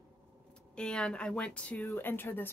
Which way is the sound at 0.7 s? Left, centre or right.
Centre.